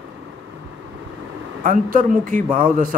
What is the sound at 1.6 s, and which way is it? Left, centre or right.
Speech, right.